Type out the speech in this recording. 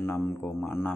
6,6.